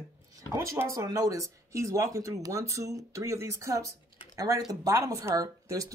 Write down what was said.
I want you also to notice he's walking through 1, 2, 3 of these cups. And right at the bottom of her, there's